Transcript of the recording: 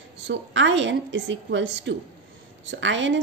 So In is equals to, so In is